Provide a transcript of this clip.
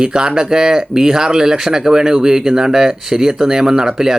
ഈ കാർഡൊക്കെ ബീഹാറിൽ ഇലക്ഷനൊക്കെ വേണേൽ ഉപയോഗിക്കുന്നാണ്ട് ശരീഅത്ത് നിയമം നടപ്പിലാക്കി.